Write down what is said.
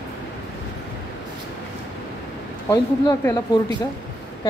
Oil कुठलं लागतं याला? 40 का?